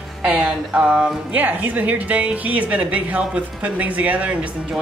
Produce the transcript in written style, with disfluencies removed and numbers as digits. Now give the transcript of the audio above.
And yeah, he's been here today. He has been a big help with putting things together and just enjoying.